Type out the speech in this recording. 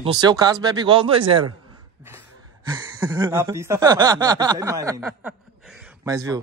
No seu caso, bebe igual um 2.0. Na pista faz mais, na pista bebe mais ainda. Mas viu,